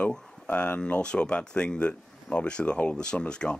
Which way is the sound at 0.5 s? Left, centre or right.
Left.